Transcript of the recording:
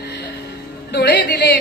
डोळे दिले.